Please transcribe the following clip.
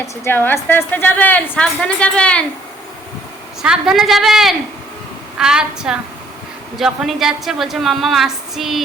আচ্ছা যাও, আস্তে আস্তে যাবেন, সাবধানে যাবেন, সাবধানে যাবেন। আচ্ছা, যখনই যাচ্ছে বলছে মাম্মা আসছি।